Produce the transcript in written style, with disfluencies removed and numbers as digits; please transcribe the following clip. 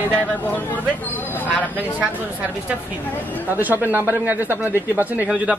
দায়ভার বহন করবে, আর আপনাকে 7 বছর সার্ভিসটা ফ্রি দিবে। তাদের শপের নাম্বার এবং অ্যাড্রেস আপনারা দেখতে পাচ্ছেন। এখানে যদি।